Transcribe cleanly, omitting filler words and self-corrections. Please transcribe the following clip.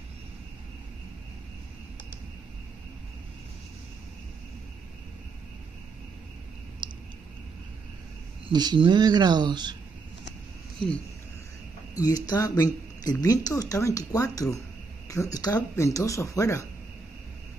19 grados. Miren. Y está el viento está 24. Está ventoso afuera.